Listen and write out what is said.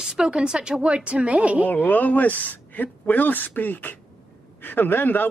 Spoken such a word to me. Oh, Lois, it will speak. And then thou